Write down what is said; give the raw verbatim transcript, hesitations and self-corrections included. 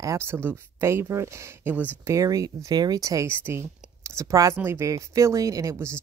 Absolute favorite. It was very, very tasty, surprisingly very filling, and it was